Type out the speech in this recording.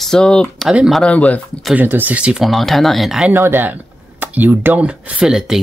So I've been modeling with Fusion 360 for a long time now, and I know that you don't fillet things.